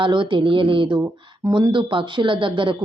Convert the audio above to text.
తెలియలేదు. ముందు పక్షుల దగ్గరకు.